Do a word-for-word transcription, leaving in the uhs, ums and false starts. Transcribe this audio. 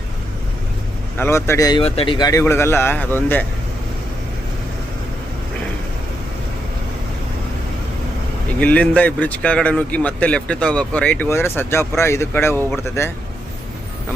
ನಲ್ವತ್ತಡಿ ಐವತ್ತಡಿ ಗಾಡಿಗಳಿಗೆಲ್ಲ ಅದೊಂದೇ. ಈಗ ಇಲ್ಲಿಂದ ಈ ಬ್ರಿಡ್ಜ್ ಕೆಳಗಡೆ ನುಗ್ಗಿ ಮತ್ತೆ ಲೆಫ್ಟ್ ತಗೋಬೇಕು. ರೈಟ್ಗೆ ಹೋದರೆ ಸಜ್ಜಾಪುರ ಇದು ಕಡೆ ಹೋಗ್ಬಿಡ್ತದೆ.